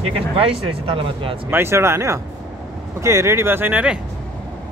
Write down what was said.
21 22 रहेछ तालामाथि आज। 22 वटा हान्यो। ओके, रेडी भएको छैन अरे।